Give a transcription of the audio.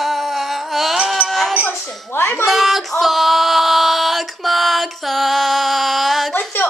I have a question. Why am I Mog Thug, Mog Thug. Wait, so